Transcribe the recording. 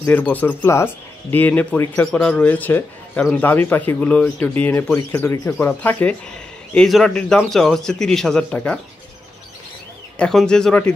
1.5 বছর plus. DNA পরীক্ষা করা রয়েছে, কারণ দামি পাখিগুলো একটু ডিএনএ পরীক্ষা টরীক্ষা করা থাকে। এই জোড়াটির দাম চাওয়া হচ্ছে 30,000 টাকা। এখন যে জোড়াটি